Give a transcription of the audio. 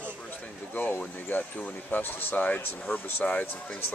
First thing to go when you got too many pesticides and herbicides and things.